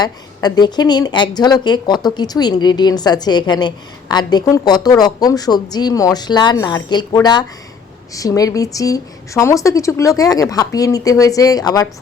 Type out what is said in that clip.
তা দেখে নিন এক ঝলকে কত কিছু ইনগ্রিডিয়েন্টস আছে এখানে। আর দেখুন কত রকম সবজি, মশলা, নারকেল কোড়া, শিমের বিচি, সমস্ত কিছুগুলোকে আগে ভাপিয়ে নিতে হয়েছে। আবার।